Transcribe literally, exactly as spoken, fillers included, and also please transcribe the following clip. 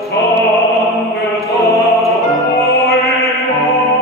Kanneltaa.